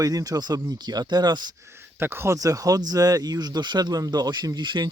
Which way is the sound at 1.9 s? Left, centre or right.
Right.